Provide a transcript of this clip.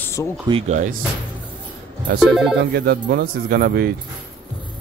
So quick, guys. So if you don't get that bonus, it's gonna be.